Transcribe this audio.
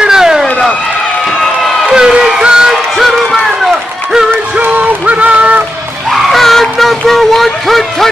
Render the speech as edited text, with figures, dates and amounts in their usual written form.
Ladies and gentlemen, here is your winner and number one contender.